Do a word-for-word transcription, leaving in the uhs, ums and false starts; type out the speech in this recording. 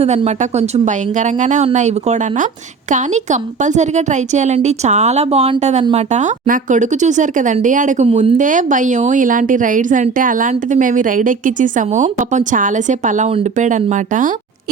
అనమాట. కొంచెం భయంకరంగానే ఉన్నాయి ఇవి కూడా, కానీ కంపల్సరీగా ట్రై చేయాలండి, చాలా బాగుంటది అనమాట. నా కొడుకు చూసారు కదండి, ఆడకు ముందే భయం ఇలాంటి రైడ్స్ అంటే, అలాంటిది మేము ఈ రైడ్ ఎక్కించేసాము. పాపం చాలాసేపు అలా ఉండిపోయాడు అనమాట.